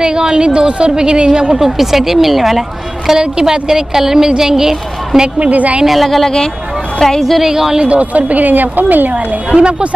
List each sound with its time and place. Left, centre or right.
0.0 s a woman's voice: right
1.6 s speech: centre
3.2 s a woman's voice: right
5.4 s a woman's voice: right
6.0 s a woman's voice: centre
7.4 s speech: centre
7.8 s a woman's voice: right
8.5 s a woman's voice: right
9.6 s speech: right